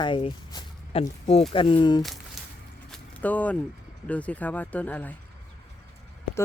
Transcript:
อันปลูกอันต้น ดูสิคะว่าต้นอะไร